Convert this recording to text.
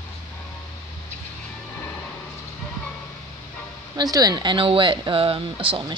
Let's do an Anoat assault mission.